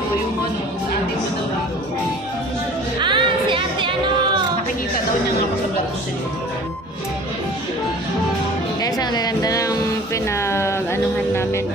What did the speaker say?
Yung ano, sa ate mo daw. Ah, si ate ano? Nakikita daw niya nga ako sa vlog ko siguro. Guys, ang ganda ng pinag-anuhan namin.